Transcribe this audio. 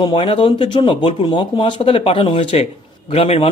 ময়নাতদন্তের জন্য বোলপুর মহকুমা হাসপাতালে পাঠানো হয়েছে। গ্রামের।